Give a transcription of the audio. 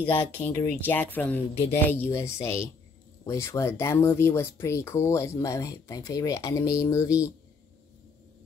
Got Kangaroo Jack from Good Day USA, which was that movie was pretty cool. It's my favorite anime movie.